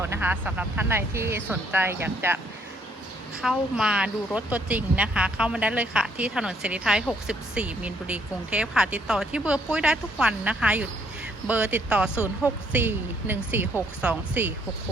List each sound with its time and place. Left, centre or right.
0.0 s speech: centre
3.4 s speech: centre